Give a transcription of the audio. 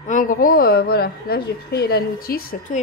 En gros, voilà, là j'ai pris la notice, tout est